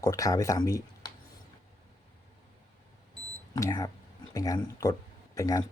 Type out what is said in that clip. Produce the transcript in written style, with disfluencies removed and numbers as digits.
กดค้างไว้3วิ เนี่ยครับ เป็นการกดเป็นการ